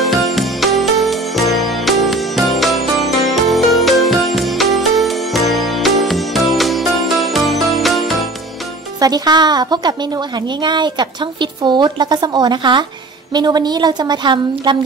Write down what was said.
สวัสดีค่ะ พบกับเมนูอาหารง่ายๆกับช่องฟิตฟู้ดแล้วก็ส้มโอนะคะ เมนูวันนี้เราจะมาทำลำ